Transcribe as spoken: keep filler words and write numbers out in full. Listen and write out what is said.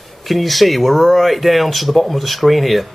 Can you see we're right down to the bottom of the screen here?